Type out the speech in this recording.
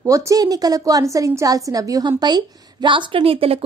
వచ్చే ఎన్నికలకు అనుసరించాల్సిన వ్యూహంపై రాష్ట్ర నేతలకు